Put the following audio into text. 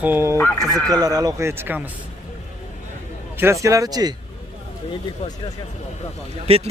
Xo'p, qiziqqanlar aloqaga chiqamiz. Kraskalarichi? 50% kraskasi bor, propan.